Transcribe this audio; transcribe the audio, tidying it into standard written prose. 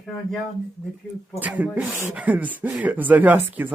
Я не п'ють поховаю. В зав'язки.